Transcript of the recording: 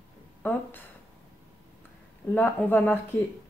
Hop. Là, on va marquer